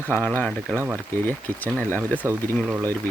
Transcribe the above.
Hall, അടുക്കള, work area, kitchen, എല്ലാവിധ സൗകര്യങ്ങളുള്ള ഒരു.